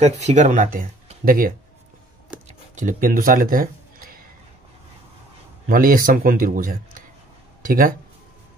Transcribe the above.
एक फिगर बनाते हैं। देखिए चलिए पेन दूसरा लेते हैं। मान लीजिए समकोण त्रिभुज है, ठीक है।